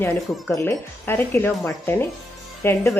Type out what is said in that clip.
ഞാൻ കുക്കറിൽ 1/2 kilo mutton 2.